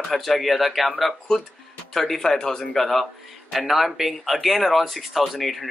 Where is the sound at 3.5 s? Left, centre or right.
Centre.